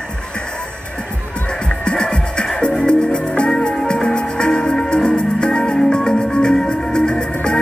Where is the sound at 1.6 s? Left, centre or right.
Left.